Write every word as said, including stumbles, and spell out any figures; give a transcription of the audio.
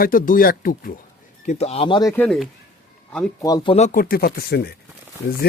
হয়তো দুই এক টুকরো, কিন্তু আমার এখানে আমি কল্পনা করতে পারতেছি না যে।